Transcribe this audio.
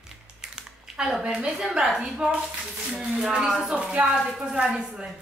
Allora, per me sembra tipo riso soffiato e cose.